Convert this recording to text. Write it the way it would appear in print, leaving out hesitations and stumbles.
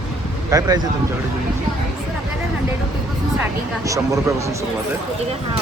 काय प्राईस आहे तुमच्याकडे ज्वेलरी? सर, आपल्याकडे 100 रुपीजपासून स्टार्टिंग आहे. 100 रुपयापासून सुरुवात आहे. इथे हा.